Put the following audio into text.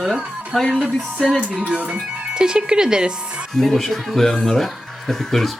Hayırlı bir sene diliyorum. Teşekkür ederiz. Yılbaşı kutlayanlara Happy Christmas.